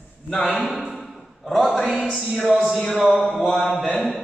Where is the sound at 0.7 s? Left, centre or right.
Centre.